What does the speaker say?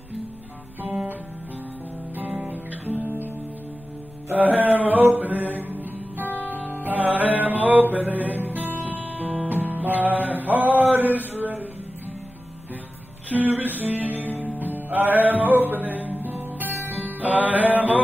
I am opening, I am opening, my heart is ready to receive. I am opening, I am